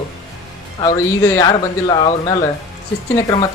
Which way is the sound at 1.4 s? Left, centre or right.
Centre.